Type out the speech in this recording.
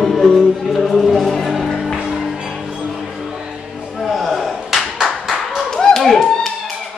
Of your life. All right. Thank you.